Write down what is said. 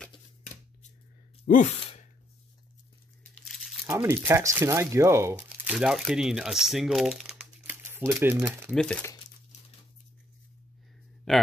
Oof. How many packs can I go without hitting a single flippin' mythic? All